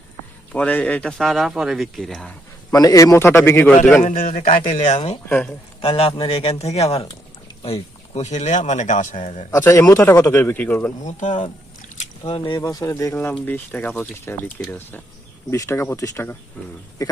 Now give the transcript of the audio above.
পরে এটা চারা পরে বিক্রি হয়। মানে এই মোথাটা বিক্রি করে দিবেন? যদি কাটিলে আমি, হ্যাঁ হ্যাঁ। তাহলে আপনার এখান থেকে আবার ওই কুশিলে মানে গাছ হয়ে যাবে। আচ্ছা, এই মোথাটা কত করে বিক্রি করবেন? মোটা ধরেন এই বছরে দেখলাম 20 টাকা 25 টাকা বিক্রি হচ্ছে। 20 টাকা 25 টাকা। হুম।